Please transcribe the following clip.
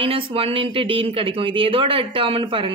-1 into டின்னு கிடைக்கும். இது எதோட டேர்ம்னு பாருங்க.